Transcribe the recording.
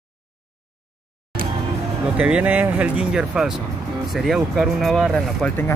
Lo que viene es el ginger falso. Sería buscar una barra en la cual tengas